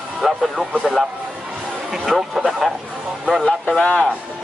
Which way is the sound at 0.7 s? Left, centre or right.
Centre.